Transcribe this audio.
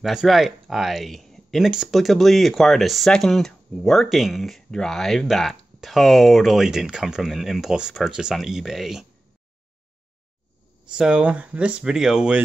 That's right, I inexplicably acquired a second working drive that totally didn't come from an impulse purchase on eBay. So this video was